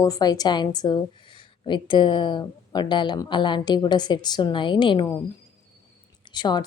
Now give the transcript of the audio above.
4-5 chains with వడ్డాలం అలాంటివి కూడా sets ఉన్నాయి. నేను షార్ట్స్.